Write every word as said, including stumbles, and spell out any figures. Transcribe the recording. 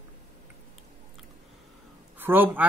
From.